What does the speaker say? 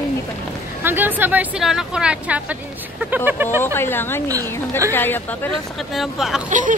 Hindi pa. Hanggang sa Barcelona, kuratsa pa din siya. Oo, kailangan eh. Hanggat kaya pa. Pero sakit na lang pa ako.